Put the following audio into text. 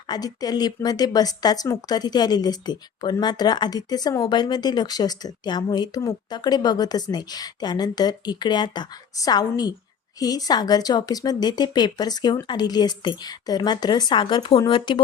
आदित्य लिफ्टमध्ये बसताच मुक्ता तिथे आलेली असते, पण मात्र आदित्यचं मोबाईलमध्ये लक्ष असतं, त्यामुळे तो मुक्ताकडे बघतच नाही. त्यानंतर इकडे आता सावनी ही सागरच्या ऑफिसमध्ये ते पेपर्स घेऊन आलेली असते. तर मात्र सागर फोनवरती.